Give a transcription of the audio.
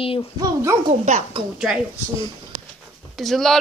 Well, you're going back to go jail soon. There's a lot.